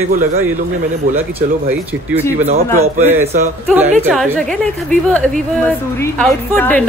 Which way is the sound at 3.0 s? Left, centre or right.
Centre.